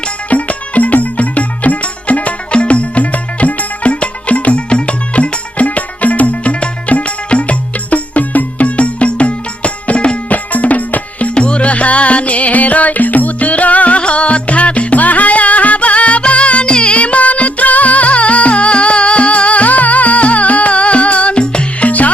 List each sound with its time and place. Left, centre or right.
0.3 s music: left
10.3 s music: left
11.3 s music: left
21.8 s music: left